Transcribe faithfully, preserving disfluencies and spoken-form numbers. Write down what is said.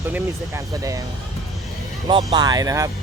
ตรงนี้มีการแสดง รอบบ่ายนะครับ